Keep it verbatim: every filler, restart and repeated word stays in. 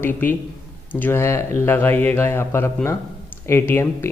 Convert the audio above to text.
T P जो है लगाइएगा यहाँ पर अपना A T M pin.